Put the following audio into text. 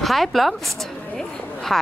Hej Blomst. Hej.